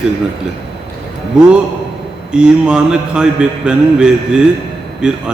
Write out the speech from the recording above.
Kıymetli. Bu imanı kaybetmenin verdiği bir